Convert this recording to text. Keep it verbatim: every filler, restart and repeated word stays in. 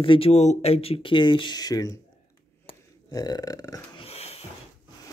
Individual education. Uh,